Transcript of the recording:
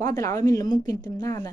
بعض العوامل اللي ممكن تمنعنا.